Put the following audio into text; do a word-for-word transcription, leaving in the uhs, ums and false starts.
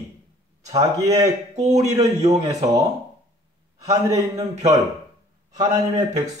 자기의 꼬리를 이용해서 하늘에 있는 별, 하나님의 백성